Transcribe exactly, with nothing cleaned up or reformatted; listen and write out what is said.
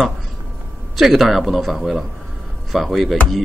这个当然不能返回了，返回一个一。